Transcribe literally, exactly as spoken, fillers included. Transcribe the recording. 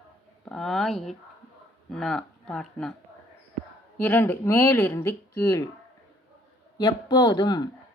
பா இட் நா, பாட்னா. இரண்டு, மேலிருந்து கீழ். எப்போதும்.